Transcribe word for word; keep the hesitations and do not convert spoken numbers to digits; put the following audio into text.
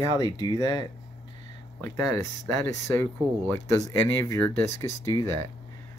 How they do that? Like that is that is so cool. Like, does any of your discus do that?